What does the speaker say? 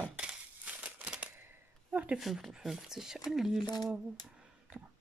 Ach, die 55, ein Lila.